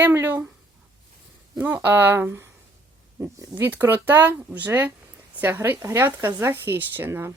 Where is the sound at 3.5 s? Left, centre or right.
Right.